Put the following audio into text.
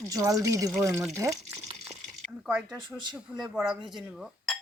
জল দিয়ে দিব এর মধ্যে। আমি কয়েকটা সর্ষে ফুলের বড়া ভেজে নেব।